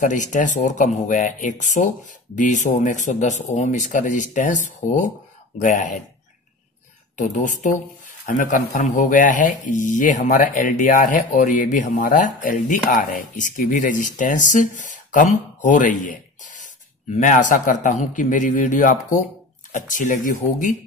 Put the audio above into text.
Resistance और कम हो गया है, 120 ओम 110 ओम इसका रेजिस्टेंस हो गया है। तो दोस्तों हमें कंफर्म हो गया है ये हमारा LDR है और ये भी हमारा LDR है, इसकी भी रेजिस्टेंस कम हो रही है। मैं आशा करता हूं कि मेरी वीडियो आपको अच्छी लगी होगी।